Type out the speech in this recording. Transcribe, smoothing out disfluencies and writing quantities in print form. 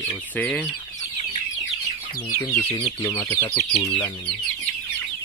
DOC. Mungkin di sini belum ada 1 bulan ini.